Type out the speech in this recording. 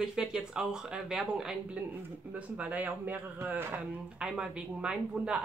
Ich werde jetzt auch Werbung einblenden müssen, weil da ja auch mehrere, einmal wegen Mein Wunder.